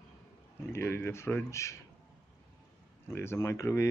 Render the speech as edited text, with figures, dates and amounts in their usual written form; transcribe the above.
Here is a fridge. There is a microwave.